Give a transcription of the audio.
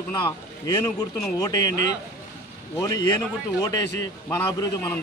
ఏనుగు గుర్తును ఓటేయండి. ఏనుగు గుర్తు ఓటేసి మన అభివృద్ధి మనం.